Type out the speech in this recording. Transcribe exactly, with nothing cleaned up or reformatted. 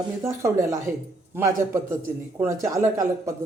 मी दाखवलेला आहे माझ्या पद्धतीने, कोणाची अलग अलग पद्धत.